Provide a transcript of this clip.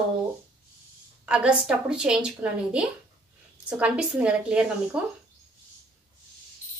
August అప్పుడు చేయించుకున్నాను ఇది. సో కనిపిస్తుంది కదా క్లియర్గా మీకు.